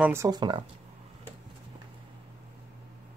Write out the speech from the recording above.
On the sofa now.